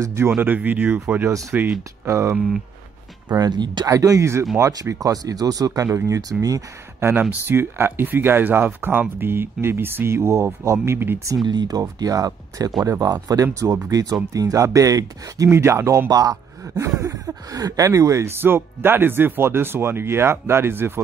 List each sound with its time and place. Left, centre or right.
0.0 s speech: right
0.4 s speech: right
2.3 s speech: centre
3.3 s speech: right
3.9 s speech: right
7.0 s speech: right
11.4 s speech: right
11.8 s speech: right
15.5 s speech: right
16.1 s speech: right
16.6 s speech: right
18.4 s speech: right